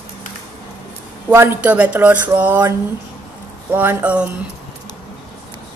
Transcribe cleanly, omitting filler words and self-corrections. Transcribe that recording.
One Little Battlertron, one.